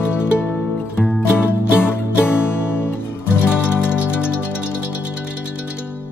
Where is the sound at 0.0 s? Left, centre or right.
Left.